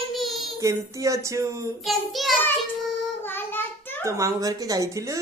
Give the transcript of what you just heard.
କେମିତି ଅଛୁ? କେମିତି ଅଛୁ? ଭଲ। ତୋ ମାମୁଁ ଘରକେ ଯାଇଥିଲୁ?